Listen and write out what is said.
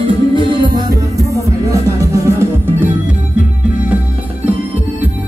พี่ที่เดินทางมาเข้ามาใหม่ด้วยกันนะครับผม